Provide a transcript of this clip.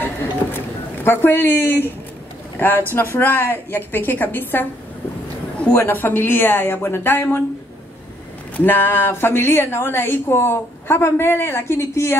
Kwa kweli tuna furaha ya kipekee kabisa kuwa na familia ya Bwana Diamond, na familia naona iko hapa mbele, lakini pia.